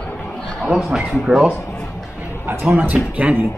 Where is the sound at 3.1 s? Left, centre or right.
Right.